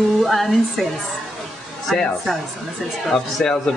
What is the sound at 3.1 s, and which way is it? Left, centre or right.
Speech, centre.